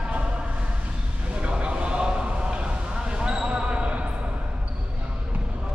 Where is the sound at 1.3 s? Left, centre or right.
Right.